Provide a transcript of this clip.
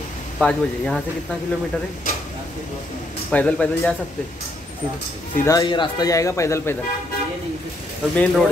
5 बजे. यहाँ से कितना किलोमीटर है? पैदल पैदल जा सकते? सीधा सीधा ये रास्ता जाएगा पैदल पैदल और मेन रोड.